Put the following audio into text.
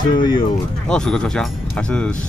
车有20个车厢，还是？